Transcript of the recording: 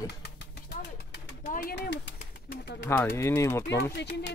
İşte abi daha yeni yumurtladı. Ha, yeni yumurtlamış. Bir hafta içinde.